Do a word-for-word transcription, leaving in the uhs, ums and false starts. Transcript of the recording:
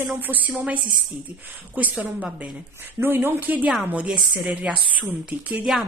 Non fossimo mai esistiti. Questo non va bene. Noi non chiediamo di essere riassunti, chiediamo